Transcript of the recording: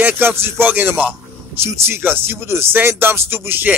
Can't come to this park anymore. Because people do the same dumb, stupid shit.